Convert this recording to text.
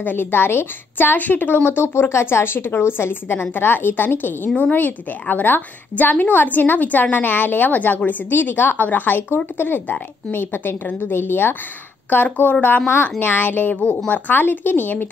ದಲ್ಲಿದ್ದಾರೆ. Charge ಶೀಟ್ಗಳು ಮತ್ತು ಪೂರಕ charge ಶೀಟ್ಗಳು ಸಲ್ಲಿಸಿದ ನಂತರ ಈ ತನಿಖೆ ಇನ್ನೂ ನಡೆಯುತ್ತಿದೆ. ಅವರ ಜಾಮೀನು ಅರ್ಜಿಯನ್ನು ವಿಚಾರಣಾ ನ್ಯಾಯಾಲಯ ವಜಾಗೊಳಿಸಿದ್ದು, ಇದೀಗ ಅವರ ಹೈಕೋರ್ಟ್ ತೆರಳಿದ್ದಾರೆ. ಮೇ 28ರಂದು ದೆಹಲಿಯ ಕರ್ಕೋರ್ಡಾಮಾ ನ್ಯಾಯಾಲಯವು ಉಮರ್ ಖಾಲಿದ್ಗೆ ನಿಯಮಿತ.